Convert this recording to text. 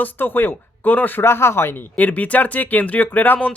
হয়েও কোনো সুরাহা হয়নি। এর বিচার চেয়ে কেন্দ্রীয় ক্রীড়ামন্ত্রী।